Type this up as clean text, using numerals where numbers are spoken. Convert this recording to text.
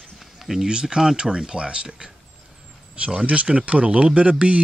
and use the contouring plastic. So I'm just going to put a little bit of